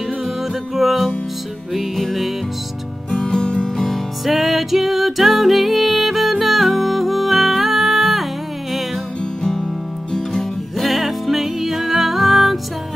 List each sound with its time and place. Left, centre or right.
0.7 s music: centre
3.1 s music: centre
3.8 s music: centre
9.4 s music: centre
10.8 s music: centre